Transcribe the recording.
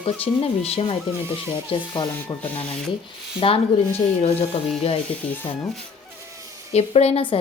ఒక చిన్న విషయం అయితే మీతో షేర్ చేసుకోవాలనుకుంటున్నానండి. దాని గురించే ఈరోజు ఒక వీడియో అయితే తీశాను. ఎప్పుడైనా సరే.